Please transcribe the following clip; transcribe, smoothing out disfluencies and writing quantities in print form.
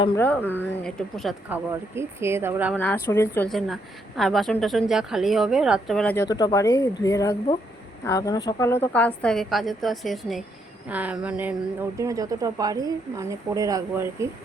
আমরা একটু প্রসাদ খাবো আর কি। খেয়ে তারপরে আমার আর শরীর চলছে না, আর বাসন টাসন যা খালি হবে রাত্রেবেলা যতটা পারি ধুয়ে রাখবো। আর কেন সকালেও তো কাজ থাকে, কাজের তো আর শেষ নেই। মানে ওর জন্য যতটা পারি মানে করে রাখবো আর কি।